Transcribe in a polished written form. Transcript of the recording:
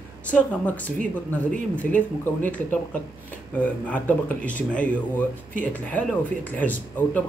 صاغ ماكس فيبر نظرية من ثلاث مكونات لطبقة مع الطبقة الاجتماعية وفئة الحالة وفئة الحزب أو الطبقة.